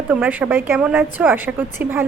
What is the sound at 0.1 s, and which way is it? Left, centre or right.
A woman's voice, centre.